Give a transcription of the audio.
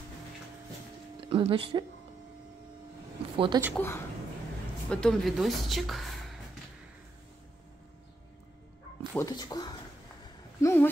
Вибачте, фоточку, потом видосичек, фоточку. Ну, ось.